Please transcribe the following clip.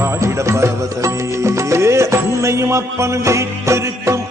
பாடிட பரவசமே. அன்னையும் அப்பனும் வீட்டிருக்கும்.